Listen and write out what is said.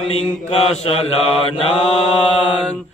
Aming kasalanan.